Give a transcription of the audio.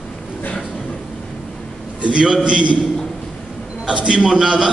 Διότι αυτή η μονάδα.